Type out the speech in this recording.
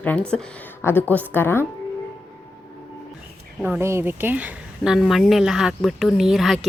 Friends. ಅದಕ್ಕೋಸ್ಕರ ನೋಡಿ, ಇದಕ್ಕೆ ನಾನು ಮಣ್ಣೆಲ್ಲ ಹಾಕಿಬಿಟ್ಟು ನೀರು ಹಾಕಿ.